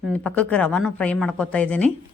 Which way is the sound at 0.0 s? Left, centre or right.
Centre.